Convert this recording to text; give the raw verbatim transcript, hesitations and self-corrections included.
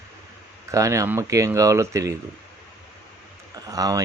కానీ అమ్మకి ఏం కావాలో తెలియదు. ఆమె.